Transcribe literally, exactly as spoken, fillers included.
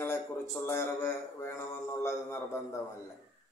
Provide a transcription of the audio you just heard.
കുറിച്ചുള്ള അറിവ് വേണമെന്നുള്ളത് നിർബന്ധമല്ല.